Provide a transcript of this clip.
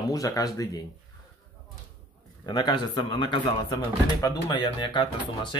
Мужа каждый день. Вона каже, вона казала: "Самвел, ти не подумай, я не яка-то сумасшедша".